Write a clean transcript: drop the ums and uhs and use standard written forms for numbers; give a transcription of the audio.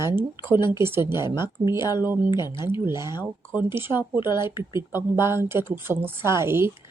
คนอังกฤษส่วนใหญ่มักมีอารมณ์อย่างนั้นอยู่แล้ว คนที่ชอบพูดอะไรปิดๆ บังๆ จะถูกสงสัย